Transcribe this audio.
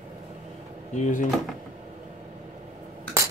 Using.